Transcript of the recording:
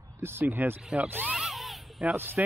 This thing has outstanding.